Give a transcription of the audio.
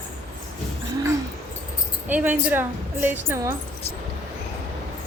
ఏమైందిరా, లేచినావా?